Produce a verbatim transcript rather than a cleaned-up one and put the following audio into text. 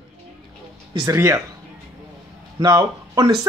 Is real. Now, on the